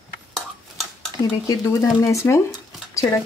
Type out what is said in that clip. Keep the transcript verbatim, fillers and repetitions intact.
ये देखिए दूध हमने इसमें छिड़क।